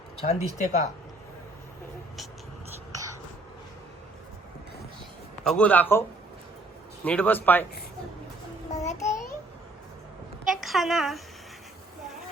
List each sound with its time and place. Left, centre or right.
0.2 s speech: centre
2.9 s a sound: centre
5.5 s speech: centre
8.8 s babbling: centre
10.4 s a woman's voice: centre